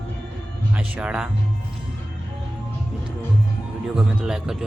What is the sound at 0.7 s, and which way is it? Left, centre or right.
Speech, centre.